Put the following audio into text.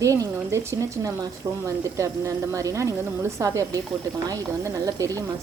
இதே நீங்கள் வந்து சின்ன சின்ன மஷ்ரூம் வந்துட்டு அப்படின்னு அந்த மாதிரினா நீங்கள் வந்து முழுசாகவே அப்படியே போட்டுக்கலாம். இது வந்து நல்ல பெரிய.